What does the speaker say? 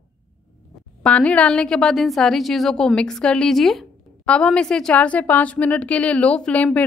पानी डालने के बाद इन सारी चीज़ों को मिक्स कर लीजिए। अब हम इसे 4 से 5 मिनट के लिए लो फ्लेम पे